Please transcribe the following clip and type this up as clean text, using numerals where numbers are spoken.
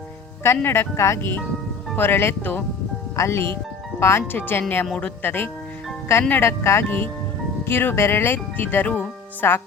ಕನ್ನಡಕ್ಕಾಗಿ ಕೊರಳೆತ್ತು, ಅಲ್ಲಿ ಪಾಂಚಜನ್ಯ ಮೂಡುತ್ತದೆ. ಕನ್ನಡಕ್ಕಾಗಿ ಕಿರುಬೆರಳೆತ್ತಿದರೂ ಸಾಕು.